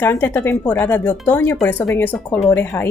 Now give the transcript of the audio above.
Encanta esta temporada de otoño, por eso ven esos colores ahí.